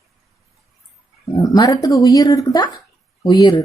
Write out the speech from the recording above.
மரத்துக்கு உயிர் இருக்குதா? உயிர்.